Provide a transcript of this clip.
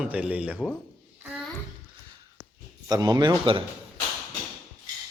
તે લઈ લે હો. તાર મમ્મી શું કરે?